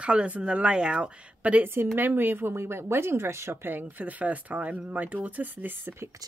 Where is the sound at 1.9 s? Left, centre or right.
Right.